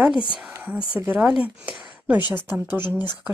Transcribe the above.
Собирали. Ну и сейчас там тоже несколько.